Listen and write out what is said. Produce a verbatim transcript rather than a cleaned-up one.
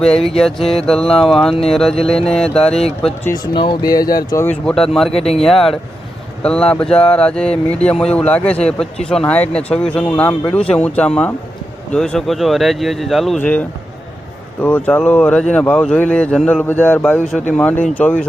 આવી ગયા છે તલના વાહનની હરાજી લઈને. તારીખ પચીસ નવ બે હજાર ચોવીસ, બોટાદ માર્કેટિંગ યાર્ડ. તલના બજાર આજે મીડિયમ હોય એવું લાગે છે. પચીસો ને સાઠ ને છવ્વીસોનું નામ પડ્યું છે ઊંચામાં. જોઈ શકો છો, હરાજી હજી ચાલુ છે. તો ચાલો, હરાજીના ભાવ જોઈ લઈએ. જનરલ બજાર બાવીસોથી માંડીને ચોવીસો.